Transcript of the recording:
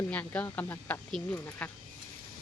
คนงานก็กำลังตัดทิ้งอยู่นะคะ